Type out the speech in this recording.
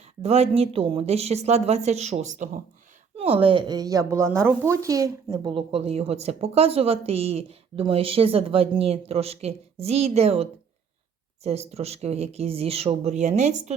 2 дні тому, десь числа 26-го. Ну, але я була на роботі, не було коли його це показувати. І думаю, ще за 2 дні трошки зійде. От це трошки якийсь зійшов бур'янець тут.